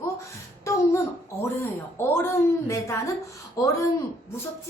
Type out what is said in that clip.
똥은 얼음이에요. 얼음 매다는 얼음 무섭지.